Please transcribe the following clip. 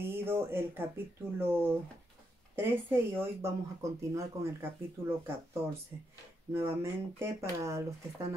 Leído el capítulo 13 y hoy vamos a continuar con el capítulo 14. Nuevamente, para los que están